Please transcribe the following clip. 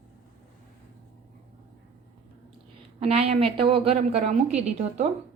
અને અહીંયા મેં તવો ગરમ કરવા મૂકી દીધો હતો.